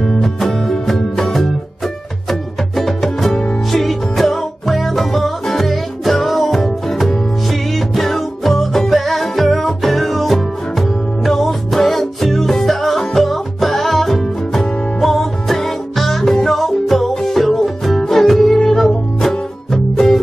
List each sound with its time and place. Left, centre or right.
0.0 s music: centre